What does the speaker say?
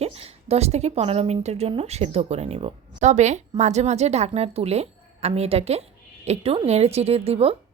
10 থেকে 15 মিনিটের জন্য সেদ্ধ করে নিব। তবে মাঝে মাঝে ঢাকনা তুলে আমি এটাকে একটু নেড়ে চেড়ে দিব।